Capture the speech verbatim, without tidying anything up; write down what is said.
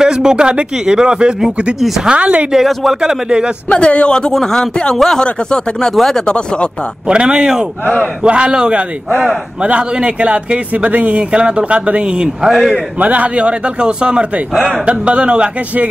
Facebook hadhiki ibro Facebook dijiis haan lay dheegas walkala ma dheegas. Madeeyow, adiguna haanti aan waa hore ka soo tagnaad waaga daba socotaa. Warnimanyahow, waxaa la ogaaday madaxdu inay kala adkaysi badan yihiin, kalena dulqaad badan yihiin. Madaxdii hore dalka uu soo martay dad badanoo wax ka sheegi.